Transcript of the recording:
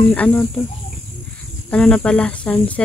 Ano to? Ano na pala, sunset.